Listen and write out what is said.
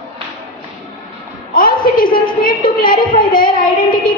All citizens need to clarify their identity.